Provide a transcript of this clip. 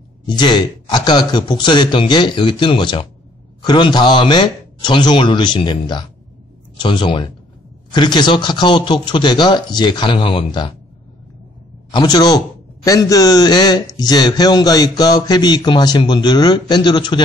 이제 아까 그 복사됐던 게 여기 뜨는 거죠. 그런 다음에 전송을 누르시면 됩니다. 전송을. 그렇게 해서 카카오톡 초대가 이제 가능한 겁니다. 아무쪼록 밴드에 이제 회원가입과 회비 입금하신 분들을 밴드로 초대.